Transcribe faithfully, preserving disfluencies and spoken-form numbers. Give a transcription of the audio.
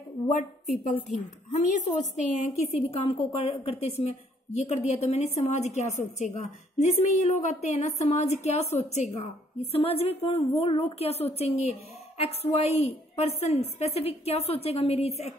What people think. हम ये सोचते हैं किसी भी काम को कर, करते समय ये कर दिया तो मैंने, समाज क्या सोचेगा, जिसमें ये लोग आते हैं ना, समाज क्या सोचेगा, ये समाज में कौन वो लोग क्या सोचेंगे, x Y person specific क्या सोचेगा मेरी इस।